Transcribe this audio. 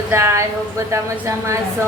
બધા I hope બધા મજામાં હશો.